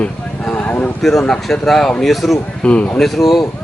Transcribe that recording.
ಅವನು ಹುಟ್ಟಿರೋ ನಕ್ಷತ್ರ, ಅವನ ಹೆಸರು. ಅವನ ಹೆಸರು.